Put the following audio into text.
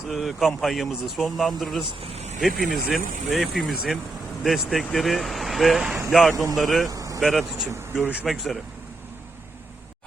Kampanyamızı sonlandırırız. Hepinizin ve hepimizin destekleri ve yardımları Berat için. Görüşmek üzere.